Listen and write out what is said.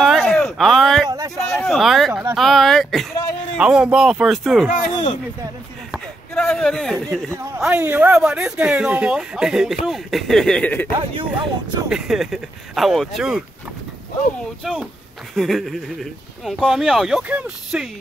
All right. All right. All right. I want ball first too. Get out here then. I ain't even worried about this game no more. I want you. Not you. I want you. I want you. I want you. You gonna call me out your camera? Shit.